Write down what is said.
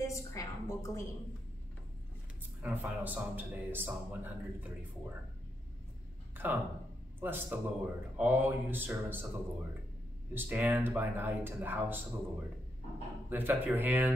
His crown will gleam. And our final psalm today is Psalm 134. Come, bless the Lord, all you servants of the Lord, who stand by night in the house of the Lord. Lift up your hands.